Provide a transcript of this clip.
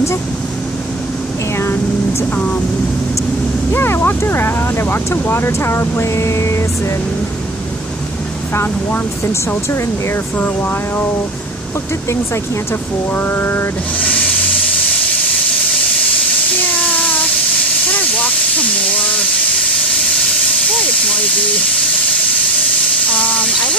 And yeah, I walked around. I walked to Watertower Place and found warmth and shelter in there for a while. Looked at things I can't afford. Yeah, then I walked some more. Boy, it's noisy. I